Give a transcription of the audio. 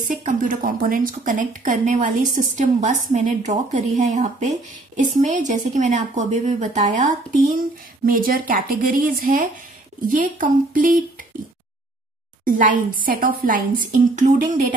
Basic computer components को connect करने वाली सिस्टम बस मैंने ड्रॉ करी है यहाँ पे। इसमें जैसे कि मैंने आपको अभी भी बताया तीन मेजर कैटेगरीज है। ये complete line, set of lines including data।